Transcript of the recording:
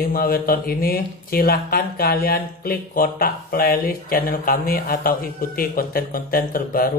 5 weton ini, silahkan kalian klik kotak playlist channel kami atau ikuti konten-konten terbaru.